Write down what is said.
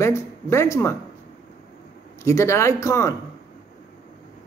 Benchmark. Kita adalah ikon.